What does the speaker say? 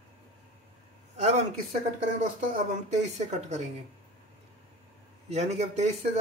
अब हम किससे कट करेंगे दोस्तों, अब हम 23 से कट करेंगे, यानी कि अब 23 से।